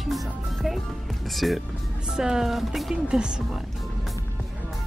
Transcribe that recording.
Shoes on, okay? Let's see it. So I'm thinking this one.